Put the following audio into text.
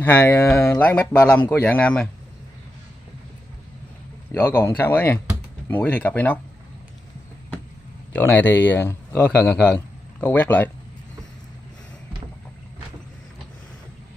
Hai lái mét 35 của dạng nam này. Vỏ còn khá mới nha. Mũi thì cặp inox. Chỗ này thì có khờn khờn, có quét lại.